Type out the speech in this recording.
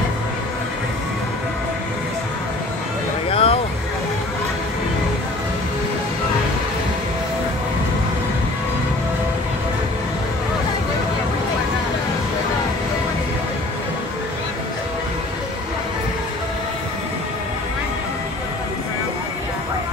Here we go.